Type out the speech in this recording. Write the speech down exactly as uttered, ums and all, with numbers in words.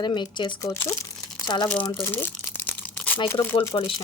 Make చేసుకోవచ్చు, చాలా బాగుంటుంది. Micro gold polish.